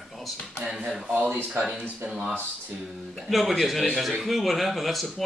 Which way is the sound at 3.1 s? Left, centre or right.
Centre.